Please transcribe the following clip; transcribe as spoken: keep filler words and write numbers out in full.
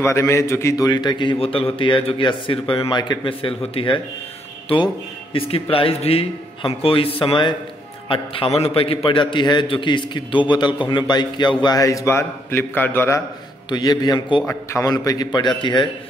बारे में, जो कि दो लीटर की ही बोतल होती है, जो कि अस्सी रुपये में मार्केट में सेल होती है। तो इसकी प्राइस भी हमको इस समय अट्ठावन रुपये की पड़ जाती है, जो कि इसकी दो बोतल को हमने बाई किया हुआ है इस बार फ्लिपकार्ट द्वारा, तो ये भी हमको अट्ठावन रुपये की पड़ जाती है।